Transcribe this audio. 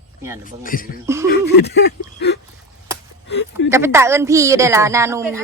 เนี่ยเดี๋ยวเบิ่งอันนี้ ก็เป็นตาเอิ้นพี่อยู่ได้ล่ะหน้านุ่มอยู่